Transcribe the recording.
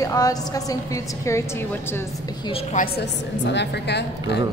We are discussing food security, which is a huge crisis in South Africa.